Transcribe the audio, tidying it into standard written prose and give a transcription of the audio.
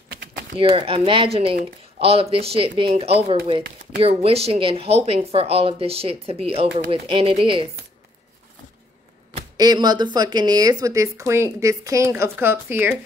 You're imagining all of this shit being over with. You're wishing and hoping for all of this shit to be over with. And it is. It motherfucking is with this queen, this King of Cups here.